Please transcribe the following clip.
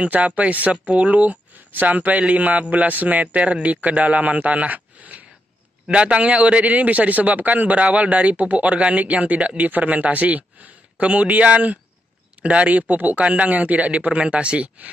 Mencapai 10 sampai 15 meter di kedalaman tanah. Datangnya uret ini bisa disebabkan berawal dari pupuk organik yang tidak difermentasi. Kemudian dari pupuk kandang yang tidak difermentasi.